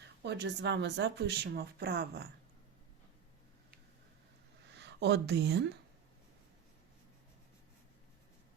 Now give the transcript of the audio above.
Отже, з вами запишемо вправа 1.